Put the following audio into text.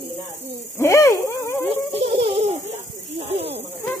Hey!